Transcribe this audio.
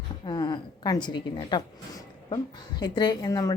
കാണിച്ചിരിക്കുന്നത് കേട്ടോ. അപ്പം ഇത്രയും നമ്മുടെ.